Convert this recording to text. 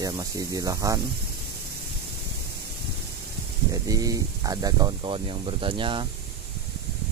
Ya, masih di lahan. Jadi ada kawan-kawan yang bertanya,